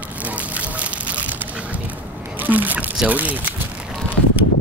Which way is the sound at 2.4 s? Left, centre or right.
Right.